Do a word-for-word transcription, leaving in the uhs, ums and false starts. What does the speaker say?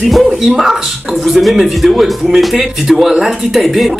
Bon, il marche. Quand vous aimez mes vidéos et que vous mettez vidéo à l'altitaibé.